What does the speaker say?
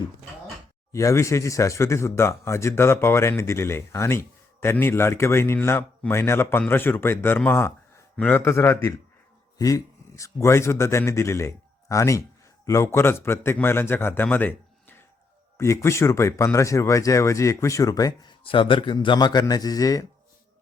याविषयीची शाश्वतीसुद्धा अजितदादा पवार यांनी दिलेली आहे आणि त्यांनी लाडक्या बहिणींना महिन्याला 1500 रुपये दरमहा मिळतच राहतील ही ग्वाहीसुद्धा त्यांनी दिलेली आहे. आणि लवकरच प्रत्येक महिलांच्या खात्यामध्ये 2100 रुपये, 1500 रुपयाच्या ऐवजी 2100 रुपये सादर जमा करण्याचे जे.